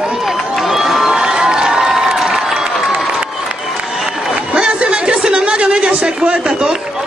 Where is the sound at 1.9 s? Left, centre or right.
Centre.